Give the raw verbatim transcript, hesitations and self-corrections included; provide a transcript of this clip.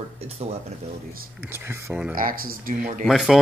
It's the weapon abilities. It's my phone out. Axes do more damage. My phone.